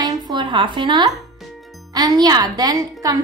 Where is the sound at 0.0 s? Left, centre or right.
Right.